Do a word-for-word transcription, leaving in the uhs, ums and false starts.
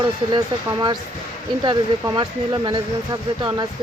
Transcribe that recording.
বড় ছেলে হচ্ছে কমার্স, ইন্টারে যে কমার্স নিল, ম্যানেজমেন্ট সাবজেক্টে অনার্স।